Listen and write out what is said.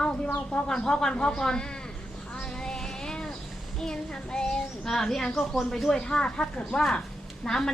พี่เมาพอก่อนพอก่อนพอก่อน พอแล้วนี่ยังทำเอง นี่อันก็คนไปด้วยถ้าเกิดว่าน้ำมัน